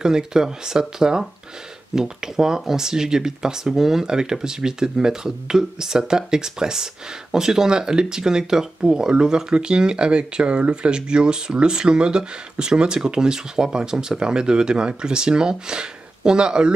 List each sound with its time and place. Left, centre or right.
0.0 s speech: centre